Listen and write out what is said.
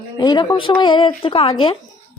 এইরকম সময় এর থেকে আগে।